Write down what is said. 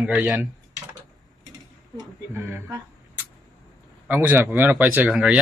Hungarian. Ang usa, primero pa siya Hungarian.